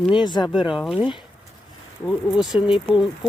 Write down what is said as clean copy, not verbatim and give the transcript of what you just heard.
Не забирали. Восени.